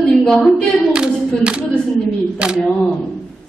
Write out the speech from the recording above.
님과 함께 해보고 싶은 프로듀서님이 있다면?